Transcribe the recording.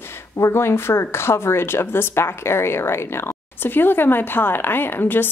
We're going for coverage of this back area right now. So if you look at my palette, I am just